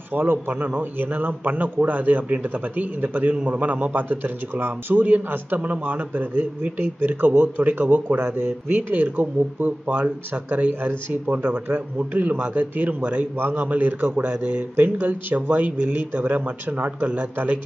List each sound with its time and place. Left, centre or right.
0.1 s a man's voice: right
8.2 s a man's voice: right
10.7 s a man's voice: right